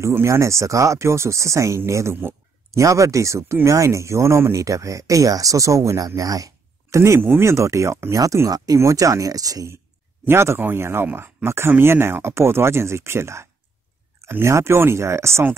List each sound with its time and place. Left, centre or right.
0.0 s speech: right
7.0 s speech: right
8.5 s speech: right
8.7 s speech: right
10.2 s speech: right